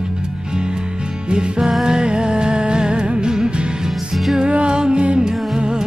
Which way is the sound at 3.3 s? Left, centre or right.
Right.